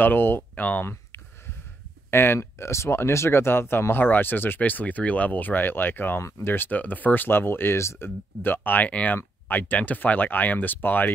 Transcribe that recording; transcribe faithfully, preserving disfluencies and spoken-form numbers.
Subtle. Um, and Nisargadatta Maharaj says there's basically three levels, right? Like um, there's the, the first level is the I am identified, like I am this body.